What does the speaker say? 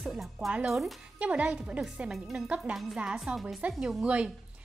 Sự là quá lớn, nhưng ở đây thì vẫn được xem là những nâng cấp đáng giá so với rất nhiều người.